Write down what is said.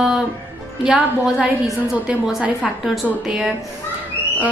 या बहुत सारे रीजंस होते हैं, बहुत सारे फैक्टर्स होते हैं।